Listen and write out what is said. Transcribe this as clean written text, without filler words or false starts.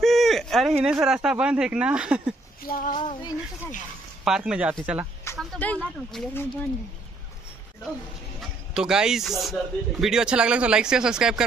अरे इन्हें से रास्ता बंद है ना, पार्क में जाते चला। हम तो बोला तुमको बंद है। तो गाइस वीडियो अच्छा लगला तो like share subscribe कर।